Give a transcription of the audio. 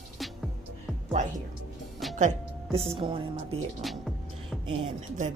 Right here. Okay, this is going in my bedroom. And the